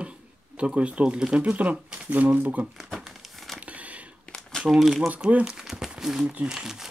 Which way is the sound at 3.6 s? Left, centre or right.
Right.